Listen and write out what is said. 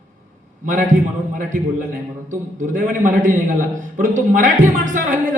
मराठी म्हणून, मराठी बोलला नाही म्हणून. तो दुर्दैवाने मराठी निघाला, परंतु मराठी माणसावर हल्ले.